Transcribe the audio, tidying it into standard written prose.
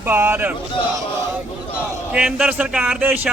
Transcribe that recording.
بعد کیندر سرکار دے۔